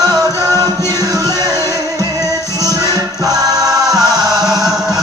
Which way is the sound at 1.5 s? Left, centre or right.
Left.